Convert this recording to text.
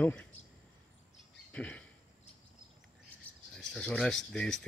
A estas horas de este